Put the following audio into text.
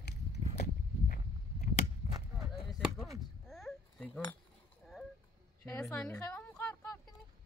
اصلا می‌خوای همون کار کنی؟